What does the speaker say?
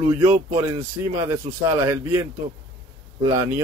Fluyó por encima de sus alas el viento, planeó.